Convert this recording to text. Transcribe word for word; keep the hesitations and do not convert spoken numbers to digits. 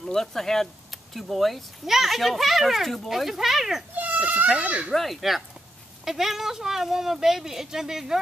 Melissa had two boys. Michelle's Yeah, it's a pattern. First two boys. It's a pattern. It's a pattern, right? Yeah. If Aunt Melissa wanted one more baby, it's gonna be a girl.